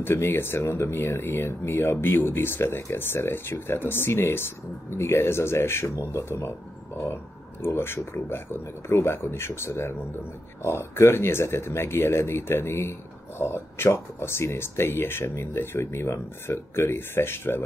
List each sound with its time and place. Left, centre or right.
0.0 s speech: left
7.6 s speech: left